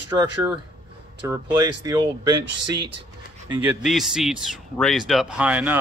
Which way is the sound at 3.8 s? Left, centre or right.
Centre.